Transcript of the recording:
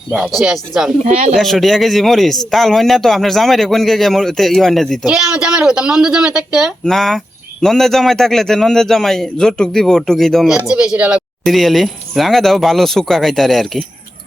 শেষ জাল। 150 টাকা কেজি মরিচ তাল হয় না তো আপনার জামাই রে কোন কে ইয়ে না দিত? কে আমার জামাই হইতাম নন্দ জামাই থাকতে। না, নন্দের জামাই থাকলে তো নন্দের জামাই যতটুক দিব ওটুকুই দম লাগবো। এর চেয়ে বেশি লাগবে। সিরিয়ালি রাঙা দাও ভালো শুকা খাইতারে আর কি।